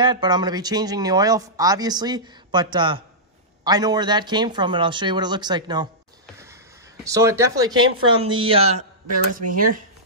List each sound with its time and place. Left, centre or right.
0.0 s speech: centre
7.1 s speech: centre